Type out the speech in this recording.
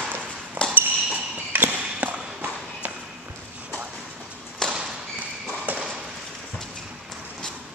Shot.